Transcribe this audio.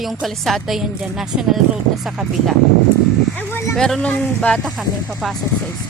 Yung kalsada yan dyan, National Road na sa kabila. Ay, wala. Pero nung bata kami, papasok sa school.